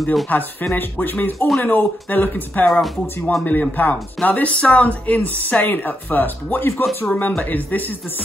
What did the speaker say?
deal has finished, which means all in all, they're looking to pay around £41 million. Now, this sounds insane at first, but what you've got to remember is this is the